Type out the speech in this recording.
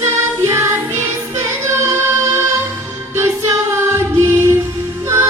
Я істину, то сьогодні.